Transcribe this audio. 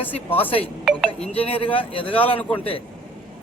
Pass అయ్యి ఒక ఇంజనీర్గా ఎదగాలనుకుంటే.